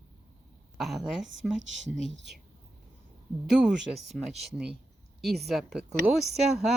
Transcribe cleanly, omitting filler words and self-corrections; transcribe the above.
Але смачний, дуже смачний. І запеклося.